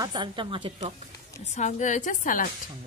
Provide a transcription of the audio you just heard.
আর একটা মাছের টক, সঙ্গে রয়েছে স্যালাড।